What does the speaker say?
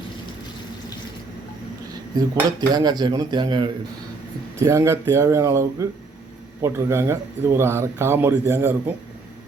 இது கூட தேங்காய் சேர்க்கணும். தேங்காய் தேவையான அளவுக்கு போட்டிருக்காங்க. இது ஒரு அரை காமரி தேங்காய் இருக்கும்.